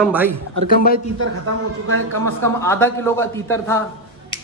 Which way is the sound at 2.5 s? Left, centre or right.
Centre.